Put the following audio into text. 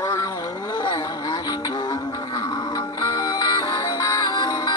I love this time of year.